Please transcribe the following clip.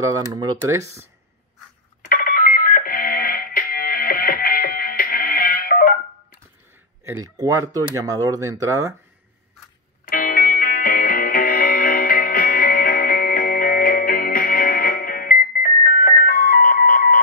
Entrada número 3. El cuarto llamador de entrada.